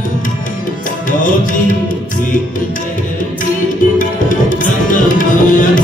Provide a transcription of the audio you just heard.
گؤ جی بیت گئے جنم۔